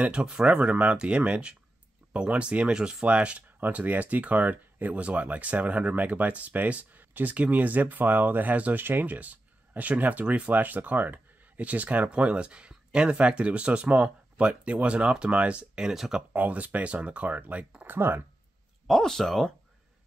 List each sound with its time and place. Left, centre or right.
0.0 s speech: centre
16.2 s speech: right
17.8 s speech: right
18.9 s speech: centre